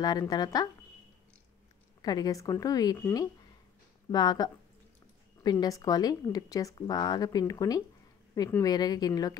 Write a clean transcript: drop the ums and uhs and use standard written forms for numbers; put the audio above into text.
చల్లారిన తర్వాత కడిగేసుకుంటూ వీటిని బాగా పిండేసుకోవాలి. డిప్ చేసి బాగా పిండుకొని వీటిని వేరే గిన్నెలోకి.